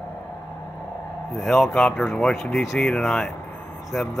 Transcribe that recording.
The helicopters in Washington, D.C. tonight, 7.